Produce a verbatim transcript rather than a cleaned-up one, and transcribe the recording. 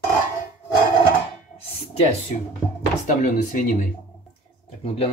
С тясю, с томленой свининой. Так, ну для